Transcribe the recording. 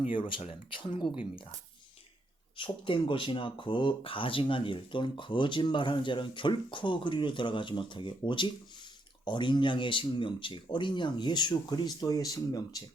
예루살렘, 천국입니다. 속된 것이나 가증한 일 또는 거짓말하는 자는 결코 그리로 들어가지 못하게 오직 어린 양의 생명책, 어린 양 예수 그리스도의 생명책.